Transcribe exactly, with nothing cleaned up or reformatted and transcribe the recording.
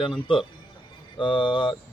त्यानंतर अ,